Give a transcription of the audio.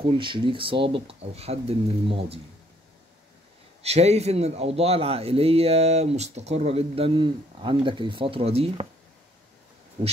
شريك سابق أو حد من الماضي. شايف ان الأوضاع العائلية مستقرة جدا عندك الفترة دي.